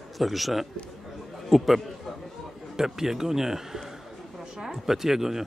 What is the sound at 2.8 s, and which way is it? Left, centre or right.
A man's voice, centre.